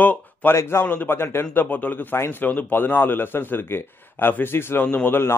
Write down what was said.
For example வந்து பார்த்தீங்கன்னா 10th பொறுத்தவரைக்கும் சயின்ஸில் வந்து 14 லெசன்ஸ் இருக்குது. ஃபிசிக்ஸில் வந்து முதல்